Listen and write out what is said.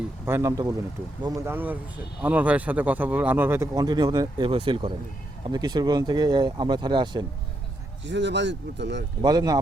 ভাইয়ের নামটা বলবেন একটু। মোহাম্মদ আনোয়ার হোসেন। আনোয়ার ভাইয়ের সাথে কথা বলবেন। আনোয়ার ভাই তো কন্টিনিউ আপনি এভাবে সেল করেন। আপনি কিশোরগঞ্জ থেকে আমরা থারে আসেন। কিশোরগঞ্জ বাজিতপুর তো না। বাজার না।